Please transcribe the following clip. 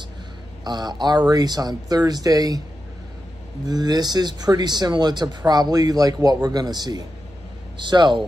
Our race on Thursday. This is pretty similar to probably like what we're going to see. So.